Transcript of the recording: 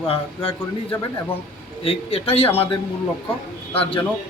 দয়া করে নিয়ে যাবেন এবং এটাই আমাদের মূল লক্ষ্য, তার যেন।